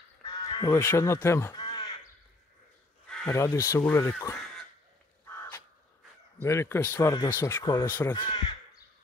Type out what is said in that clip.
Evo još jedna tema. Radi se uveliko. Velika je stvar da se škole srede.